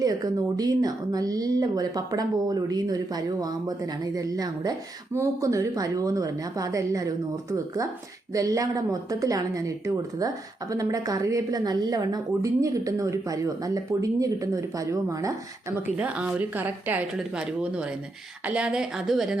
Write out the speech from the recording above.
ഒക്കെ ഒന്ന് ഒടിയുന്ന, നല്ലപോലെ പപ്പടം പോലെ ഒടിയുന്ന ഒരു പരുവമാകുമ്പോഴത്തേനാണ് ഇതെല്ലാം കൂടെ മൂക്കുന്ന ഒരു പരുവമെന്ന് പറയുന്നത്. അപ്പോൾ അതെല്ലാവരും ഒന്ന് ഓർത്ത് വെക്കുക. ഇതെല്ലാം കൂടെ മൊത്തത്തിലാണ് ഞാൻ ഇട്ട് കൊടുത്തത്. അപ്പോൾ നമ്മുടെ കറിവേപ്പില നല്ലവണ്ണം ഒടിഞ്ഞ് കിട്ടുന്ന ഒരു പരുവം, നല്ല പൊടിഞ്ഞ് കിട്ടുന്ന ഒരു പരുവമാണ് നമുക്കിത് ആ ഒരു കറക്റ്റായിട്ടുള്ളൊരു പരുവം എന്ന് പറയുന്നത്. അല്ലാതെ അതുവരെ.